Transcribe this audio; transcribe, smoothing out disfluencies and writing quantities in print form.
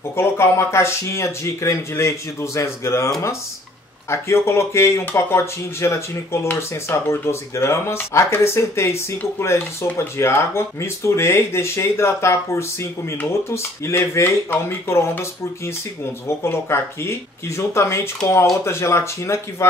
Vou colocar uma caixinha de creme de leite de 200 gramas. Aqui eu coloquei um pacotinho de gelatina incolor sem sabor 12 gramas. Acrescentei 5 colheres de sopa de água. Misturei, deixei hidratar por 5 minutos e levei ao micro-ondas por 15 segundos. Vou colocar aqui, que juntamente com a outra gelatina que vai